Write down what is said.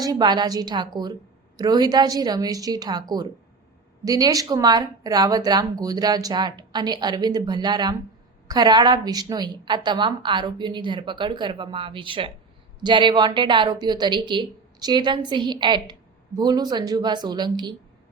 બાલાજી ઠાકુર, રોહિતાજી રમેશજી ઠાકુર, દિનેશકુમાર રાવતરામ ગોદરા જાટ અને અરવિંદ ભલ્લારામ ખરાડા બિશ્નોઈ, આ તમામ આરોપીઓની ધરપકડ કરવામાં આવી છે. જ્યારે વોન્ટેડ આરોપીઓ તરીકે ચેતનસિંહ એટ ભોલુ સંજુભા સોલંકી.